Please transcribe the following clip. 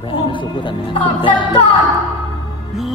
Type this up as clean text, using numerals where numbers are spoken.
และอันนี้สุพูดนะ ตอบฉันก่อน